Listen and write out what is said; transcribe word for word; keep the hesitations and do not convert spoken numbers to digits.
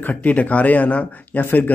खट्टी डकारें आना या फिर।